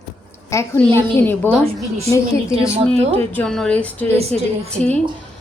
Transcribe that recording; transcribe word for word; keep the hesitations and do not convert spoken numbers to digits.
এখন মেখে নেব। মেখে তিরিশ মিনিটের জন্য রেস্টে রেখে দিচ্ছি।